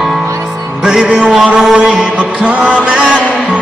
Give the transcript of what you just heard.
Baby, what are we becoming?